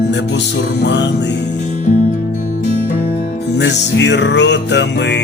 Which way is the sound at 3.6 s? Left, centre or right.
Left.